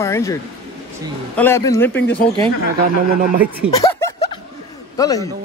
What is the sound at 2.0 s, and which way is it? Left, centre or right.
Speech, left.